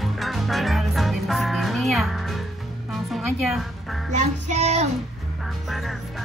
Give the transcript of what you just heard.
Ini harus segini-segini ya. Langsung aja. Langsung.